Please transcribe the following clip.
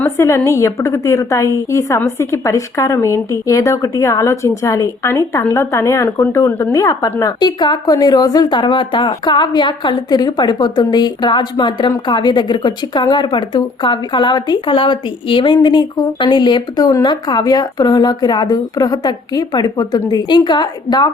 సమస్యలన్నీ ఎప్పుడు తీరుతాయి? ఈ సమస్యకి పరిష్కారం ఏంటి? ఏదో ఒకటి ఆలోచించాలి అని తనలో తనే అనుకుంటూ ఉంటుంది అపర్ణ. ఇక కొన్ని రోజుల తర్వాత కావ్య కళ్ళు తిరిగి పడిపోతుంది. రాజ్ మాత్రం కావ్య దగ్గరకు వచ్చి కంగారు పడుతూ, కావ్య, కళావతి కళావతి ఏమైంది నీకు అని లేపుతూ ఉన్న కావ్య స్పృహలోకి రాదు. స్పృహ తక్కి పడిపోతుంది. ఇంకా.